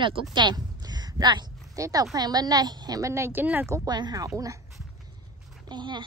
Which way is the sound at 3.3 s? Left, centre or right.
Right.